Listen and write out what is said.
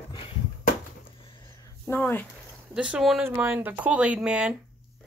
No, this one is mine, the Kool-Aid Man.